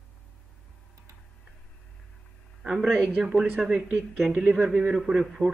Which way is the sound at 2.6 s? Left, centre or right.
Centre.